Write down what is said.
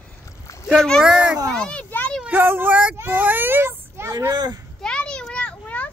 Good work. Daddy, Good work, boys. Right here. Daddy, when I